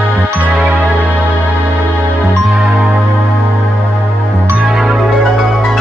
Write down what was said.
(no speech)